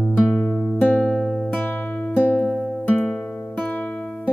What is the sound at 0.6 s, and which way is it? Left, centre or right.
Music, left.